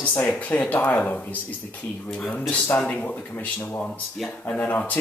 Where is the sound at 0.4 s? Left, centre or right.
Centre.